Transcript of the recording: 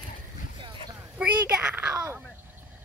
Freak out!